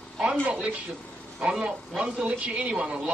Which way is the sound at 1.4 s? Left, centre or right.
Centre.